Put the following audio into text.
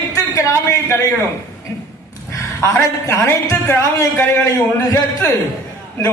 அனைத்து கிராமிய கலைகளும் அனைத்து கிராமிய கலைகளையும் ஒன்று சேர்த்து இந்த.